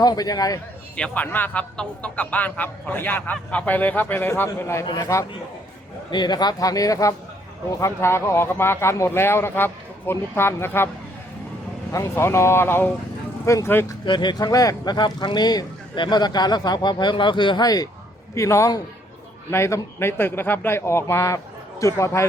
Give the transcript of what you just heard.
ห้องเป็นยังไง เสียขวัญมากครับ ต้องกลับบ้านครับ ขออนุญาตครับ เอาไปเลยครับไปเลยครับไปเลยไปเลยครับ นี่นะครับทางนี้นะครับครูคำชาก็ออกมาการหมดแล้วนะครับ ทุกคนทุกท่านนะครับ ทางสอนอเราเพิ่งเคยเกิดเหตุครั้งแรกนะครับ ครั้งนี้แต่มาตรการรักษาความปลอดภัยของเราคือให้พี่น้อง ในตึกนะครับ ได้ออกมาจุดปลอดภัย